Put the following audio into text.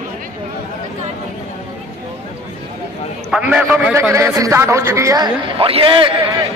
1500 metre की race start हो चुकी है और ये।